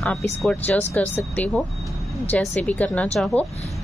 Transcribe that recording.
आप इसको एडजस्ट कर सकते हो जैसे भी करना चाहो।